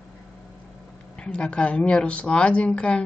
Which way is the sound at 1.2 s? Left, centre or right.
Centre.